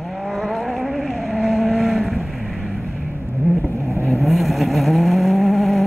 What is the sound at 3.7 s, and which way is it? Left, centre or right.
Vehicle, right.